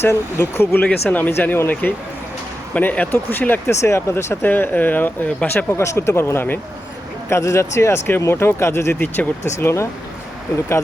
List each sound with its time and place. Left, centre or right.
0.0 s speech: left
3.8 s speech: left
5.7 s speech: left